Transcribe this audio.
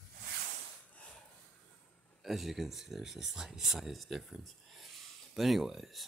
As you can see, there's a slight size difference. But anyways.